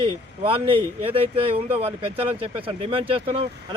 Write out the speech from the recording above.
వాళ్ళని ఏదైతే ఉందో వాళ్ళు పెంచాలని చెప్పేసి డిమాండ్ చేస్తున్నాం.